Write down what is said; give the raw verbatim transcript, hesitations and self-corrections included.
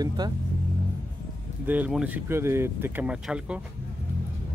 Del municipio de Tecamachalco.